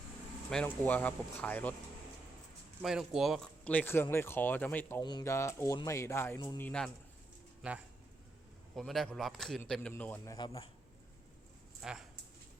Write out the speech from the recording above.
ไม่ต้องกลัวครับ ผมขายรถ ไม่ต้องกลัวว่าเลขเครื่องเลขคอจะไม่ตรงจะโอนไม่ได้นู่นนี่นั่น นะ โอนไม่ได้ผมรับคืนเต็มจำนวนนะครับนะ อ่ะ